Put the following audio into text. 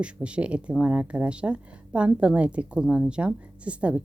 Kuşbaşı etim var arkadaşlar. Ben dana eti kullanacağım. Siz tabii